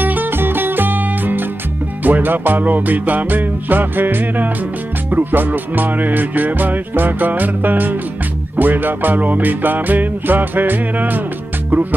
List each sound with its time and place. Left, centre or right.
0.0 s music: right